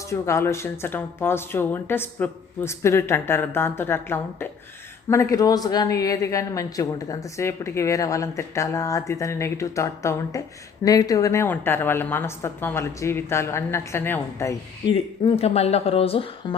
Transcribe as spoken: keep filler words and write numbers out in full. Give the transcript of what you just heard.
పాజిటివ్గా ఆలోచించటం, పాజిటివ్ ఉంటే స్పిరిట్ అంటారు. దాంతో అట్లా ఉంటే మనకి రోజు కానీ ఏది కానీ మంచిగా ఉంటుంది. అంతసేపటికి వేరే వాళ్ళని తిట్టాలా అది ఇదని నెగిటివ్ థాట్తో ఉంటే నెగిటివ్గానే ఉంటారు. వాళ్ళ మనస్తత్వం, వాళ్ళ జీవితాలు అన్నీ అట్లనే ఉంటాయి. ఇది ఇంకా మళ్ళీ ఒక రోజు.